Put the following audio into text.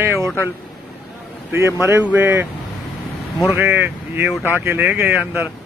Hotel तो ये मरे हुए मुर्गे ये उठा के ले गए अंदर।